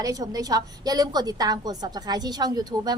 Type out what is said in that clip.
ได้ชมได้ช็อปอย่าลืมกดติดตามกด subscribe ที่ช่อง YouTube แม่